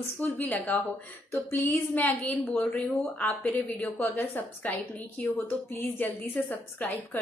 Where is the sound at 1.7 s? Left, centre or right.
Left.